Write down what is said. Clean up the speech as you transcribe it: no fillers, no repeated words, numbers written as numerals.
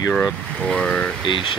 Europe or Asia.